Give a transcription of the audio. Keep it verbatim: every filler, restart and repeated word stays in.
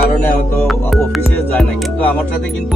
কারণে হয়তো অফিসে যায় না, কিন্তু আমার সাথে কিন্তু।